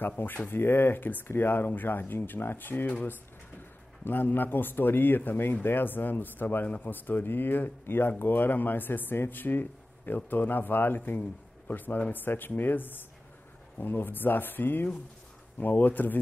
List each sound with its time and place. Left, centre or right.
0.2 s speech: left